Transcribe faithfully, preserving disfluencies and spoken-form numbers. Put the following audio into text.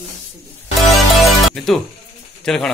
मितू चल खाना।